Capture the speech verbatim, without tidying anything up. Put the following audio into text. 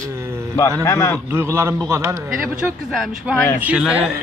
Benim Bak hemen. duygu- duygularım bu kadar. Hele bu çok güzelmiş. Bu hangisi? Şeylere.